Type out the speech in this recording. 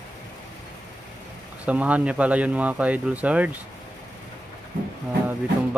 Kasamahan niya pala yun mga ka-Idol Sarge. Bitong.